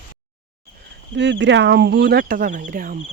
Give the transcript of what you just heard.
ഇത് ഗ്രാമ്പൂ നട്ടതാണ്, ഗ്രാമ്പൂ.